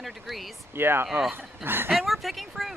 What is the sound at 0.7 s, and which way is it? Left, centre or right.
Speech, right.